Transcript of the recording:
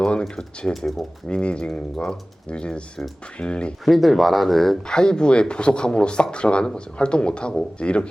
넌 교체되고 민희진과 뉴진스 분리. 흔히들 말하는 하이브의 보속함으로 싹 들어가는 거죠. 활동 못하고 이제 이렇게.